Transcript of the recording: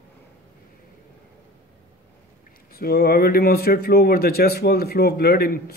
So I will demonstrate flow over the chest wall, the flow of blood in.